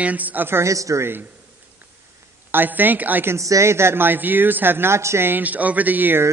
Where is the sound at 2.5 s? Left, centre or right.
Right.